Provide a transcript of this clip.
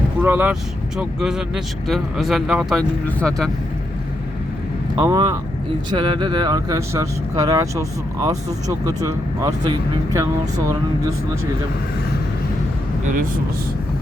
Buralar çok göz önüne çıktı. Özellikle Hatay dümdüz zaten. Ama ilçelerde de arkadaşlar Karaağaç olsun, Arsuz çok kötü. Arsuz'a gitme imkanı olursa oranın videosunu da çekeceğim. Görüyorsunuz.